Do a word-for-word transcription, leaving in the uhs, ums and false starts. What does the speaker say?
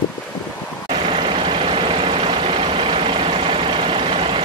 (no speech)